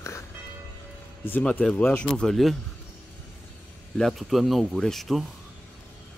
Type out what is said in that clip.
Зимата е влажно, вали. Лятото е много горещо.